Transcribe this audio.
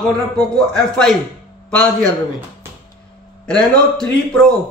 Poco F5 5,000 रुपये में। Reno 3 Pro।